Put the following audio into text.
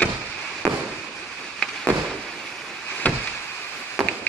(no speech)